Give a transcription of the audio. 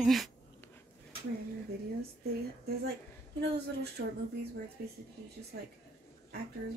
Random videos. There's like, you know those little short movies where it's basically just like actors.